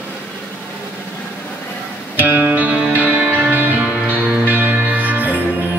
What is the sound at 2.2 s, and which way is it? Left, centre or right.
Music, right.